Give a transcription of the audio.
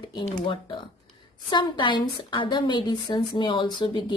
In water. Sometimes other medicines may also be